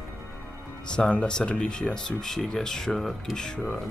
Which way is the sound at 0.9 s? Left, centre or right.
Centre.